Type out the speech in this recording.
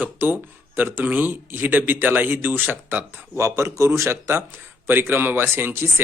शकतो. तर तुम्ही ही डबी त्यालाही देऊ शकतात, वापर करू शकता परिक्रमावासियांची.